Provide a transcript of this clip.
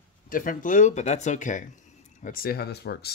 Different blue, but that's okay. Let's see how this works.